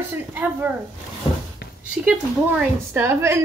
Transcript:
Person ever. She gets boring stuff and.